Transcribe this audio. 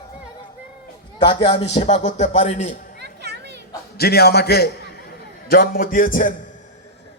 তাকে আমি সেবা করতে পারিনি, যিনি আমাকে জন্ম দিয়েছেন।